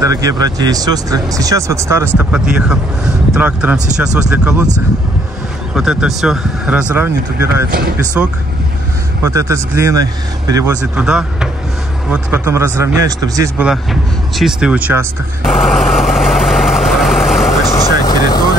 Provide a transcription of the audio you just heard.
Дорогие братья и сестры, сейчас вот староста подъехал трактором, сейчас возле колодца. Вот это все разравнит, убирает песок, вот это с глиной, перевозит туда. Вот потом разровняет, чтобы здесь был чистый участок. Очищает территорию.